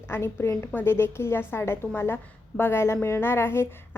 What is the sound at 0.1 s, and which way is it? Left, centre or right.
A woman's voice, left.